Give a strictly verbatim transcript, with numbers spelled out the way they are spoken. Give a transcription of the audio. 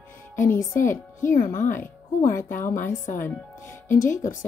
And he said, Here am I. Who art thou, my son? And Jacob said,